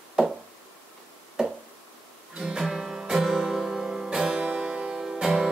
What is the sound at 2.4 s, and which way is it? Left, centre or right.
Music, centre.